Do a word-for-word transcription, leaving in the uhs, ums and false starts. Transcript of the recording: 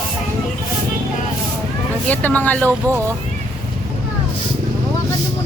Ang cute ng mga lobo, oh.